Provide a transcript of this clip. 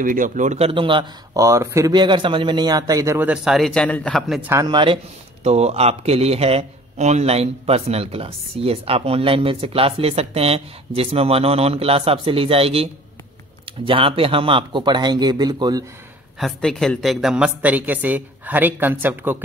Video upload कर दूंगा। और फिर भी अगर समझ में नहीं आता, इधर उधर सारे चैनल आपने छान मारे, तो आपके लिए है online personal class. Yes, आप ऑनलाइन मेरे से क्लास ले सकते हैं, जिसमें 1-on-1 class आपसे ली जाएगी, जहां पे हम आपको पढ़ाएंगे बिल्कुल हंसते खेलते एकदम मस्त तरीके से हर एक कंसेप्ट को।